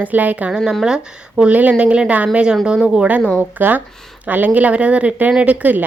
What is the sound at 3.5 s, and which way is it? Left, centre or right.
Speech, right.